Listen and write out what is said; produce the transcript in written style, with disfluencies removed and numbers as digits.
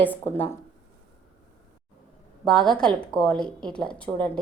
వేసుకుందాం. బాగా కలుపుకోవాలి ఇట్లా చూడండి.